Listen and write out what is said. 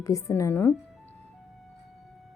చూపిస్తున్నాను.